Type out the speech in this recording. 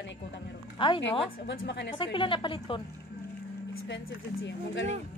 Na ikutang iro. Ay, no? Once maka Katag pila na paliton? Expensive sa siya. Mong galing.